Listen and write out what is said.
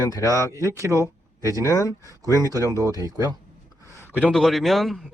대략 1km 내지는 900m 정도 돼 있고요. 그 정도 거리면